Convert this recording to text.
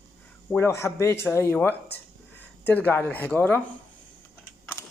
ولو حبيت في أي وقت ترجع للحجارة.